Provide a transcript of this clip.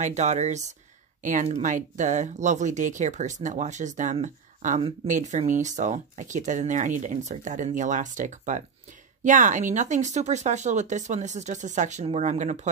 My daughters and the lovely daycare person that watches them made for me. So I keep that in there. I need to insert that in the elastic, but yeah, I mean, nothing super special with this one. This is just a section where I'm going to put